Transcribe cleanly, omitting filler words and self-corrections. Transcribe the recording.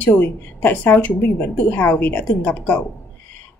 Trời, tại sao chúng mình vẫn tự hào vì đã từng gặp cậu?